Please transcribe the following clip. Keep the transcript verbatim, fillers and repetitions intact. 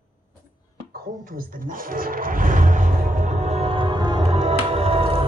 Cold was the night.